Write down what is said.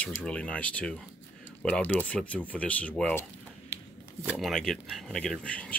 This was really nice too. But I'll do a flip through for this as well. But when I get a chance.